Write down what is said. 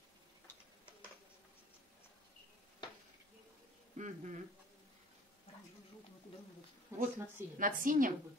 Угу. Вот над синим. Над синим.